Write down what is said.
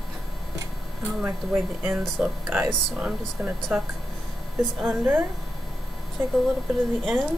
I don't like the way the ends look, guys, so I'm just going to tuck this under, take a little bit of the end.